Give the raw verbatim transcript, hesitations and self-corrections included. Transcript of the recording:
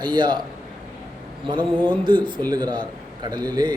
ஐயா மனமுவந்து சொல்லுகிறார், கடலிலே.